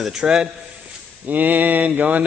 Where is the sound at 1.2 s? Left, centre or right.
Right.